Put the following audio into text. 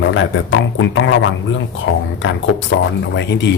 แล้วแหละแต่คุณต้องระวังเรื่องของการคบซ้อนเอาไว้ให้ดี